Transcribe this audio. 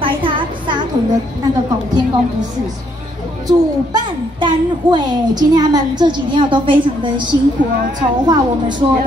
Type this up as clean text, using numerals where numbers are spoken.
白他沙屯的那个拱天宫不是。主办单位今天他们这几天都非常的辛苦哦，筹划我们所有。